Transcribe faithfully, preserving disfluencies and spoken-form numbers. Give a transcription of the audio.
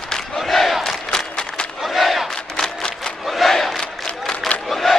حرية حرية.